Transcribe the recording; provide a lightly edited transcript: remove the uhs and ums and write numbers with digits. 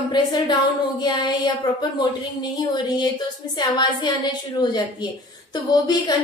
Compressor down हो गया है या प्रॉपर मोटरिंग नहीं हो रही है तो उसमें से आवाजें आने शुरू हो जाती है, तो वो भी एक।